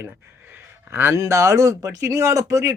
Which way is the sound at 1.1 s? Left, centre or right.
Right.